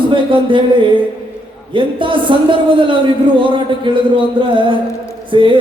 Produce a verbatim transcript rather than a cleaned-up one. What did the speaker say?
ಬೇಕಂತ ಹೇಳಿ ಎಂತ ಸಂದರ್ಭದಲ್ಲಿ ಅವರಿಬ್ರು ಹೋರಾಟಕ್ಕೆ ಇಳಿದ್ರು ಅಂದ್ರೆ, ಸಿ.